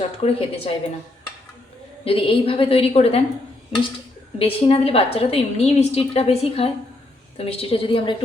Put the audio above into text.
চট করে খেতে চাইবে না। যদি এইভাবে তৈরি করে দেন, মিষ্টি বেশি না দিলে বাচ্চারা তো এমনিই মিষ্টিটা বেশি খায়, তো মিষ্টিটা যদি আমরা একটু